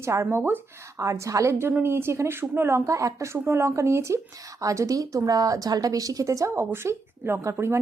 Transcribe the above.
চার মগজ। আর ঝালের জন্য নিয়েছি এখানে শুকনো লঙ্কা, একটা শুকনো লঙ্কা নিয়েছি। আর যদি তোমরা ঝালটা বেশি খেতে চাও অবশ্যই লঙ্কার পরিমাণ।